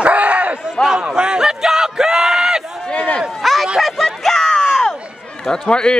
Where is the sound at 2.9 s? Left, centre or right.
Left.